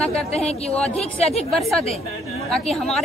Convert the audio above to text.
करते हैं कि वो अधिक से अधिक वर्षा दे ताकि हमारे।